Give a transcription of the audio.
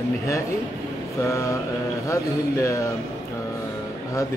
النهائي. فهذه.